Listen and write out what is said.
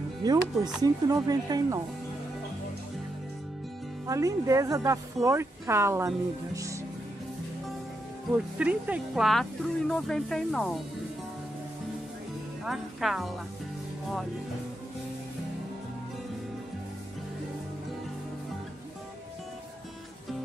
Viu? Por R$ 5,99. A lindeza da flor cala, amigas. Por R$ 34,99. A cala, olha.